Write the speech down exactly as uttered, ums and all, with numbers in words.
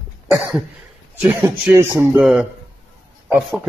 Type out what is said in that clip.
Ch- chasing the... I fucking.